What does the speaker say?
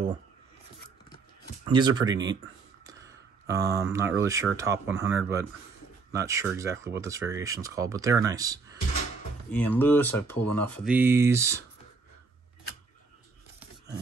These are pretty neat. Not really sure top 100, but not sure exactly what this variation is called, but they're nice. Ian Lewis, I've pulled enough of these.